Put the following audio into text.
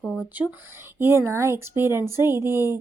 ఇది నా ఎక్స్పీరియన్స్. ఇది.